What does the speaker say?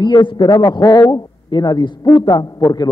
Había esperado a Job en la disputa porque